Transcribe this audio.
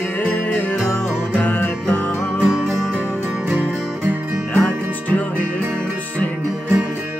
It all night long. And I can still hear her sing it.